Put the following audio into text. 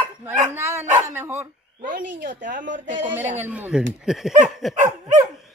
No hay nada, nada mejor. No, niño, te va a morder. Que comer en el mundo.